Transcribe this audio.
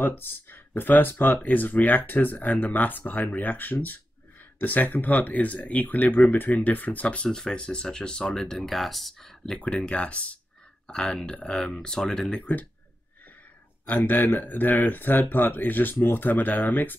Parts. The first part is reactors and the math behind reactions. The second part is equilibrium between different substance phases such as solid and gas, liquid and gas, and solid and liquid. And then the third part is just more thermodynamics.